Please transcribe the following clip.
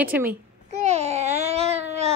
It to me.